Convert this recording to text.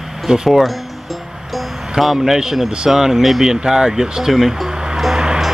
Before a combination of the sun and me being tired gets to me.